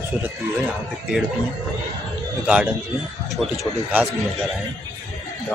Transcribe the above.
खूबसूरत व्यू है। यहाँ पे पेड़ भी हैं, गार्डन भी हैं, छोटे-छोटे घास भी नजर आए हैं।